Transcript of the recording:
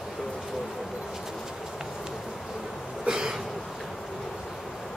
(no speech)